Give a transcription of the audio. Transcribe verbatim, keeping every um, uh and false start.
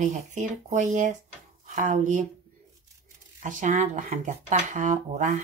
كثير كويس، حاولي عشان راح نقطعها وراح.